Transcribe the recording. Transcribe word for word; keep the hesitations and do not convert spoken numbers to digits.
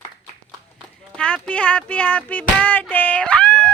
Happy, happy, happy birthday!